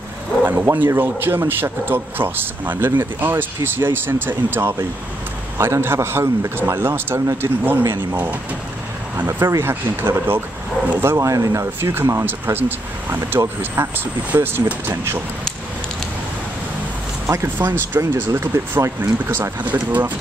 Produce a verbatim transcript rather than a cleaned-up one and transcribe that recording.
I'm a one-year-old German Shepherd Dog cross and I'm living at the R S P C A Centre in Derby. I don't have a home because my last owner didn't want me anymore. I'm a very happy and clever dog, and although I only know a few commands at present, I'm a dog who's absolutely bursting with potential. I can find strangers a little bit frightening because I've had a bit of a rough